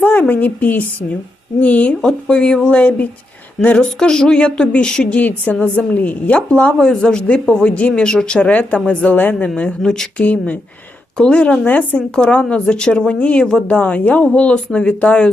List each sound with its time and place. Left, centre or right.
0.0 s a woman's voice: left
2.0 s a woman's voice: centre
9.1 s a woman's voice: left
9.6 s a woman's voice: centre
12.1 s a woman's voice: centre